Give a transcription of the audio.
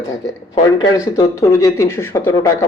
থাকে। Foreign currency তথ্য অনুযায়ী 317 টাকা।